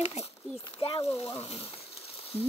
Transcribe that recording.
Like these sour ones.